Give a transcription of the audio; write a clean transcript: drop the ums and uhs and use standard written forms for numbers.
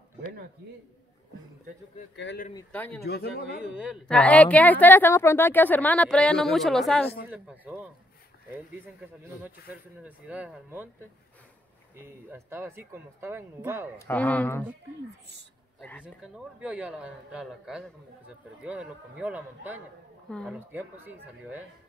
Bueno, aquí, el muchacho que es el ermitaño, no sé si han oído de él. Ah, que esa historia estamos preguntando aquí a su hermana, pero ella no mucho lo sabe. Sí le pasó. Él dicen que salió una noche a hacer sus necesidades al monte y estaba así como estaba ennubado. Ajá. Dicen que no volvió ya a entrar a la casa, como que se perdió, se lo comió la montaña. A los tiempos sí salió él.